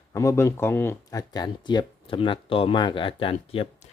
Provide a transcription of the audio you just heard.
เอามาเบิ่งของอาจารย์เจี๊ยบสำนักต่อมากับอาจารย์เจี๊ยบ